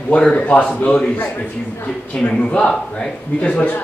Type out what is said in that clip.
What are the possibilities if you get, can you move up, right? Because let's